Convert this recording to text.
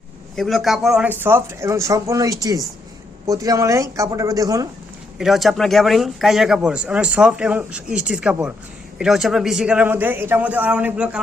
এগুলো কাপড় অনেক সফট এবং সম্পূর্ণ স্টিচ। প্রতিটা মালে কাপড়টা দেখুন, এটা হচ্ছে আপনার গ্যাবারিন কাইজার কাপড়, অনেক সফট এবং স্টিচ কাপড়। এটা হচ্ছে আপনার বিসি কালারের মধ্যে। এটার মধ্যে আর অনেকগুলো কালার।